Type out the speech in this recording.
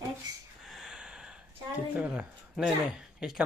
6. Και τώρα. Ναι, έχει.